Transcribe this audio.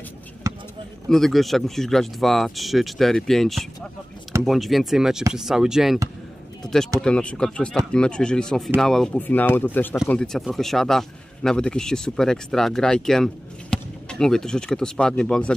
No tylko jeszcze jak musisz grać 2, 3, 4, 5 bądź więcej meczy przez cały dzień, to też potem na przykład przy ostatnim meczu, jeżeli są finały albo półfinały, to też ta kondycja trochę siada. Nawet jak jest się super ekstra grajkiem. Mówię, troszeczkę to spadnie, bo jak